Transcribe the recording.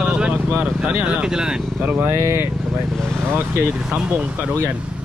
Akbar. Tahniah. Ke jalanan. Terbaik, terbaik, terbaik. Okey, kita sambung buka durian.